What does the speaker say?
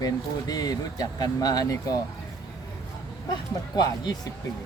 เป็นผู้ที่รู้จักกันมานี่ก็ มันกว่า 20 ปี